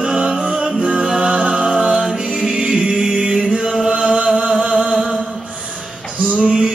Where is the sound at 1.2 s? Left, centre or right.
Right.